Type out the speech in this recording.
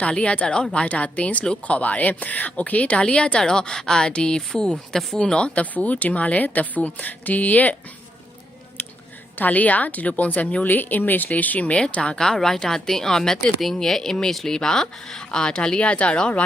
ဒါလေးကကြတော့ Rider themes လို့ခေါ်ပါတယ်။ Okay ဒါလေးကကြတော့ဒီ full the full နော် the full ဒီမှာလဲ the full ဒီရဲ့ဒါလေးကဒီလိုပုံစံမျိုးလေး image လေးရှိမယ်ဒါက writer theme Matic theme ရဲ့ image လေးပါ။ဒါလေးကကြတော့